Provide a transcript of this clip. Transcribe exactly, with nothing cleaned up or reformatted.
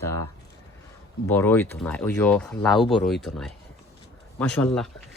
তা বড় হইতো নাই, ওই লাউ বড় হইতো নাই মাশাল্লাহ।